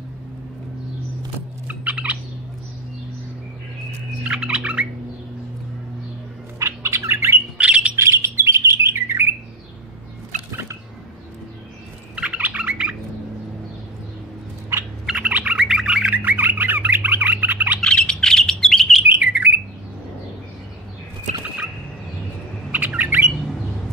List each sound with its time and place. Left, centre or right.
1.7 s fowl: centre
4.2 s bird: centre
6.6 s bird: right
7.5 s squawk: centre
7.9 s bird: right
10.5 s a sound: right
12.2 s bird: centre
15.1 s bird: centre
17.7 s bird: centre
19.2 s bird: centre
22.7 s bird: right